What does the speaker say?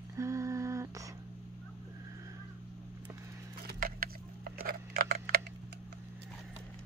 That.